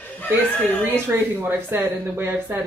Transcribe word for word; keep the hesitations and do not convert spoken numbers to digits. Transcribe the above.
Basically reiterating what I've said in the way I've said.